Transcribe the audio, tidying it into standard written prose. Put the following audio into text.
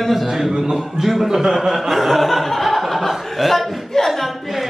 10分の。 10分の。さっき言ってたじゃんって。